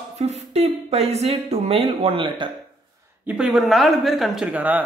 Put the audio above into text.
50 paise to mail one letter. இப்போ இவர் 4 பேருக்கு அனுப்பிச்சிருக்காரா?